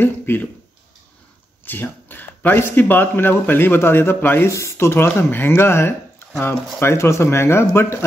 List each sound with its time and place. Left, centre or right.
0.0 s speech: left
1.6 s speech: left
4.5 s speech: left